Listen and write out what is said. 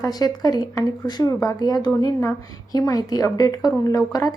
शेतकरी आणि कृषी विभाग या दोन्हींना ही माहिती अपडेट करून लवकरात.